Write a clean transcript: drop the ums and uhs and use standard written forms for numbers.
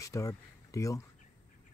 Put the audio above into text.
Star deal.